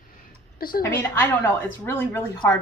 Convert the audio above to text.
I mean, I don't know. It's really, really hard.